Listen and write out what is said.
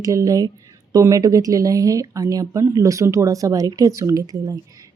घेतलेलं आहे, टोमॅटो घेतलेला आहे आणि आपण लसूण थोडासा बारीक ठेचून घेतलेला आहे.